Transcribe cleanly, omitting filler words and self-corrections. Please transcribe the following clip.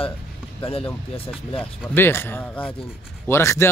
بعنا لهم بياسات ملاح تبارك الله. بخير. غاديين. وراه.